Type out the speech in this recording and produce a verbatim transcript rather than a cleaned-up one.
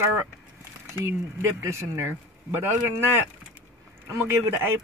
Syrup. So you can dip this in there. But other than that, I'm gonna give it an A.